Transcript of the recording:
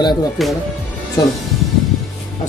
এত রাত্রিবেলা। চলো।